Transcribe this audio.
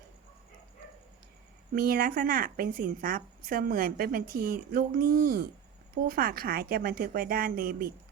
มีลักษณะเป็นสินทรัพย์ เสมือนเป็นบัญชีลูกหนี้ ผู้ฝากขายจะบันทึกไว้ด้านเดบิต